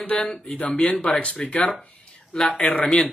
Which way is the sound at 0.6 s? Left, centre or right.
Left.